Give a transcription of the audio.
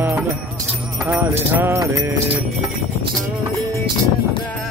Rama, Hare Hare.